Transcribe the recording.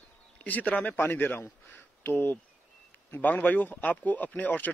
इसी तरह मैं पानी दे रहा हूँ। तो बागान भाइयों, आपको अपने ऑर्चर्ड।